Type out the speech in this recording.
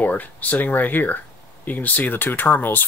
Board sitting right here. You can see the two terminals.